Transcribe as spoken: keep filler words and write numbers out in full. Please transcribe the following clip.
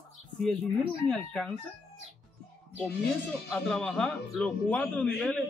Si el dinero me alcanza, comienzo a trabajar los cuatro niveles.